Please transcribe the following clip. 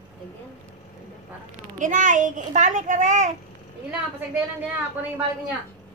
Again. Parang Gina, ibalik na re. Sige lang, pasagday lang din ako na ibalik niya.